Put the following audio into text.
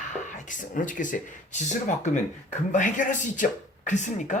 X 어느 죽겠어요. 지수로 바꾸면 금방 해결할 수 있죠. 그렇습니까?